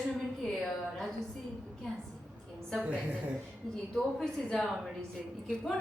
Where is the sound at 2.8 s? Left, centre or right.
Right.